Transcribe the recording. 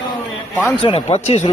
525.